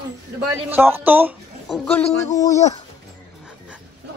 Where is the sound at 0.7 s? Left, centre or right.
Centre.